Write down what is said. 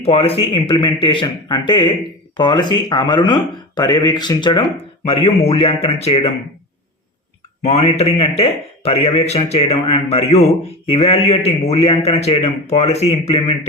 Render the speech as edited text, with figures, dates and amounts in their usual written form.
Policy implementation అంటే policy అమలును పర్యవేక్షించడం మరియు మూల్యాంకనం చేయడం. మానిటరింగ్ అంటే పర్యవేక్షణ చేయడం అండ్ మరియు ఇవాల్యుయేటింగ్ మూల్యాంకనం చేయడం, పాలసీ ఇంప్లిమెంటేషన్.